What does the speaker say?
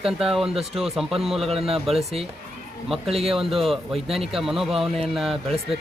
ಅಂತ ಒಂದಷ್ಟು ಸಂಪನ್ಮೂಲಗಳನ್ನು ಬಳಸಿ ಮಕ್ಕಳಿಗೆ ಒಂದು ವೈಜ್ಞಾನಿಕ ಮನೋಭಾವನೆಯನ್ನು ಬೆಳೆಸಬೇಕು.